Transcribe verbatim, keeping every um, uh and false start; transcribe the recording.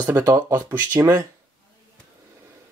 Sobie to odpuścimy.